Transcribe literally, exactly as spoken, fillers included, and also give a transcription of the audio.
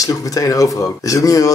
Sloeg meteen over ook. Is ook niet meer.